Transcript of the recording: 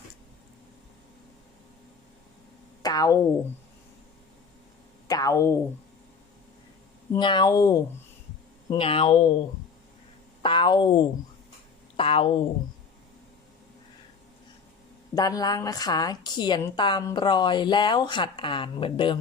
เกา เกา เงา เงา เตา เตา ด้านล่างนะคะ เขียนตามรอยแล้วหัดอ่านเหมือนเดิม